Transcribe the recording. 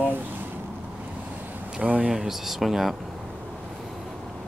Oh yeah, here's the swing out.